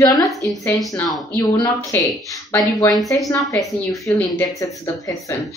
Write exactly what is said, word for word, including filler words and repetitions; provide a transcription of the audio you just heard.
You are not intentional, you will not care. But if you are an intentional person, you feel indebted to the person.